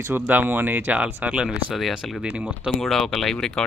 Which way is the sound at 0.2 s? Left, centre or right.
Right.